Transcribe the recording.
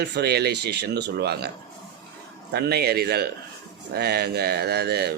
ரியலைசேஷன்னு சொல்லுவாங்க, தன்னை அறிதல். அதாவது.